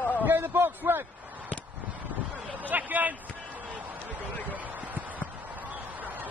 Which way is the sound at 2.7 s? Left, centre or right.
Right.